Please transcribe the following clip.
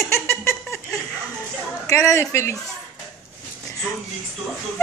Cara de feliz.